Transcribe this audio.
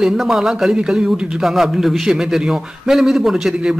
என்ன மாதிரிலாம் கழுவி கழுவி ஊட்டிட்டு இருக்காங்க அப்படின்ற விஷயமே தெரியும். மேலும் இது போன்ற செய்திகளை.